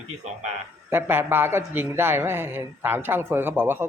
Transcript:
ที่2 บาร์ แต่8 บาร์ก็ยิงได้ไหมเห็นถามช่างเฟอร์เขาบอกว่าเขา